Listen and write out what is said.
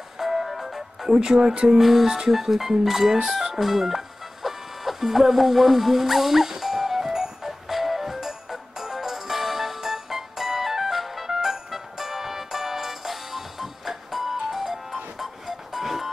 Would you like to use 2 play coins? Yes, I would. Level 1 green one.